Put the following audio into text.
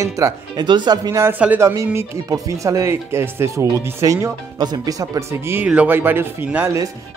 Entra. Entonces al final sale The Mimic y por fin sale su diseño. Nos empieza a perseguir y luego hay varios finales.